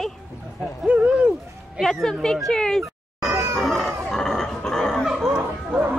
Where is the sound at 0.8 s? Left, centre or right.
Centre.